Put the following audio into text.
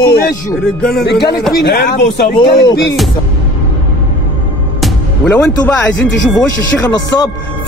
مشوا. رجاله مين يا عم؟ هربوا وسابوه. رجالة مين؟ ولو انتوا بقى عايزين تشوفوا وش الشيخ النصاب.